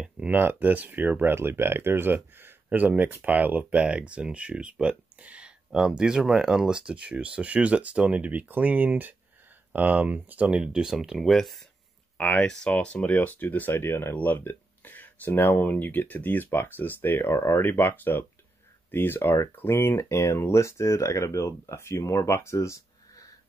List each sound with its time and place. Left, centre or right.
0.3 s speech: right
1.3 s speech: right
5.7 s speech: centre; by 10.5 s right
10.5 s speech: centre
12.2 s speech: left